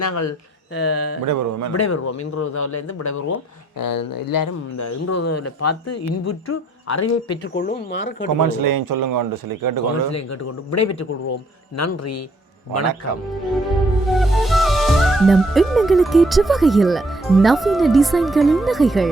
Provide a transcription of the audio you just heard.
நாங்கள் விடைபெறுவோம். விடைபெறுவோம். இன்றொரு தகவலிருந்து விடைபெறுவோம். எல்லாரும் இந்த இன்றொரு தகவலை பார்த்து இன்புற்று அறிவை பெற்றுக்கொள்ளுமாறு கொமெண்ட்ஸ்லையும் சொல்லுங்க என்று சொல்லி கேட்டுக்கொண்டு கேட்டுக்கொண்டு விடைபெற்றுக் கொள்வோம். நன்றி, வணக்கம். நம் எண்ணங்களுக்கேற்ற வகையில் நவீன டிசைன்களில் நகைகள்.